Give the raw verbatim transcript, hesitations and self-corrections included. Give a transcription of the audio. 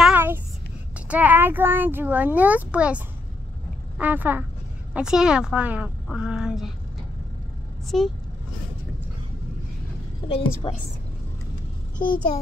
Guys, today I'm going to do a news place. I found I can't find. See? Look at this place. He does.